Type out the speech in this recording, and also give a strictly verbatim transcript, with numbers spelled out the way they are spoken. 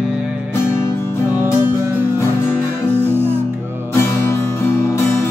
Open yes, God.